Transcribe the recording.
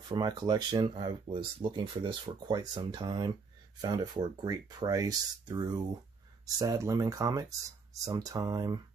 For my collection, I was looking for this for quite some time. Found it for a great price through Sad Lemon Comics sometime.